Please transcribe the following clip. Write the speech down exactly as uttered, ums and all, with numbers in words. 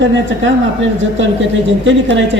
करण्याचं काम आपल्याला जत तालुक्यातल्या जनतेने करायचं आहे.